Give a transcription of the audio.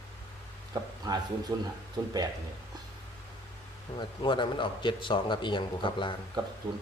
กับ 50 05 08 นี่ งวดนั้นมันออก 72 กับอีหยังบุครับล่าง กับ